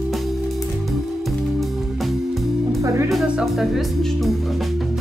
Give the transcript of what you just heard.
Und verrühre das auf der höchsten Stufe.